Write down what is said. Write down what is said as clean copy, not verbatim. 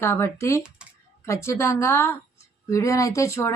కాబట్టి ఖచ్చితంగా వీడియోనైతే చూడండి.